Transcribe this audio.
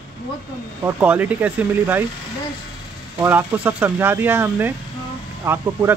बहुत कम है। और क्वालिटी कैसी मिली भाई? बेस्ट। और आपको सब समझा दिया है हमने? हाँ। आपको पूरा।